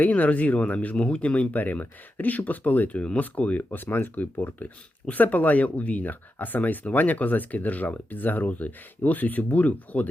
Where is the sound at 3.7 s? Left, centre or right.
Left.